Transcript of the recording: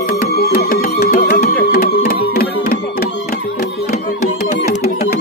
(no speech)